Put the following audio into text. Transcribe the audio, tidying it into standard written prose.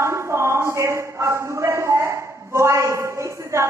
Form और plural है boys, एक से ज्यादा।